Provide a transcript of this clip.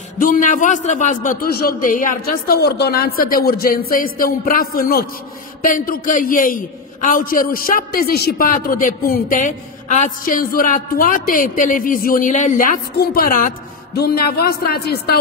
Dumneavoastră v-ați bătut joc de ei, iar această ordonanță de urgență este un praf în ochi, pentru că ei au cerut 74 de puncte, ați cenzurat toate televiziunile, le-ați cumpărat, dumneavoastră ați instaurat.